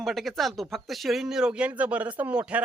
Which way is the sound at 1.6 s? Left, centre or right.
Right.